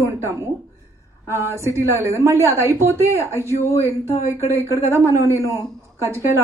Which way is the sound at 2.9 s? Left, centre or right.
Left.